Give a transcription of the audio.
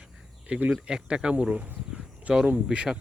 এগুলোর একটা কামড়ও চরম বিষাক্ত।